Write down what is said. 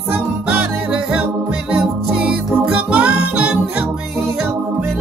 Somebody to help me lift Jesus. Come on and help me, help me.